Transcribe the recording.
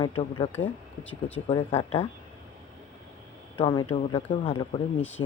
টমেটোগুলোকে কুচি কুচি করে কাটা টমেটোগুলোকে ভালো করে মিশিয়ে।